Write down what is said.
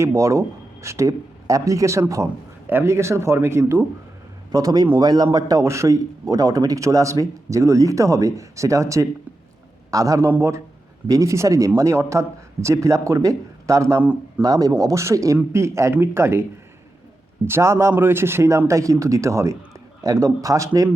বড় step, application form. Application ফর্মে কিন্তু প্রথমেই মোবাইল নাম্বারটা অবশ্যই, ওটা অটোমেটিক চলে আসবে। যেগুলো লিখতে হবে সেটা হচ্ছে আধার নম্বর, বেনিফিশিয়ারি নেম, মানে অর্থাৎ যে ফিল আপ করবে তার নাম এবং অবশ্যই এমপি অ্যাডমিট কার্ডে যা নাম রয়েছে সেই নামটাই কিন্তু দিতে হবে, একদম ফার্স্ট নেম।